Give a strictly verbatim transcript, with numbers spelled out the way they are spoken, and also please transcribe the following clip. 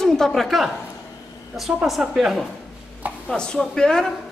Não tá pra cá? É só passar a perna, ó. Passou a perna.